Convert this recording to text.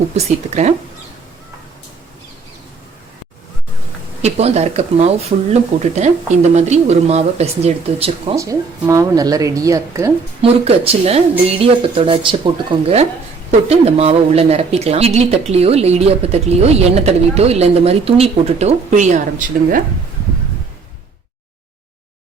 உப்பு சேர்த்துக்கிறேன். இப்போ அந்த அரை கப் மாவு ஃபுல்லும் போட்டுட்டேன். இந்த மாதிரி ஒரு மாவை பிசைஞ்சு எடுத்து வச்சிருக்கோம். மாவு நல்லா ரெடியாக இருக்கு. முறுக்கு அச்சில் இந்த இடியாப்பத்தோட அச்சை போட்டுக்கோங்க. போட்டு இந்த மாவை உள்ள நிரப்பிக்கலாம். இட்லி தட்டுலையோ இல்லை இடியாப்ப தட்டுலையோ எண்ணெய் தடவிட்டோ இல்லை இந்த மாதிரி துணி போட்டுட்டோ பிழிய ஆரம்பிச்சிடுங்க.